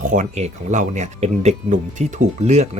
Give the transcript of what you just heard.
ครเอกของเราเนี่ยเป็นเด็กหนุ่มที่ถูกเลือก